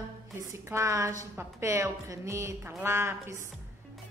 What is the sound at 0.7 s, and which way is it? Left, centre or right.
A woman's voice, right.